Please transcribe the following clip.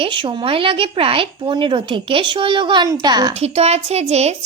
সময় লাগে প্রায় 15 থেকে 16 ঘন্টা। কথিত আছে যে